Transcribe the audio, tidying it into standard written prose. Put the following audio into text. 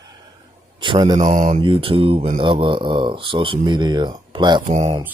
Trending on YouTube and other social media platforms.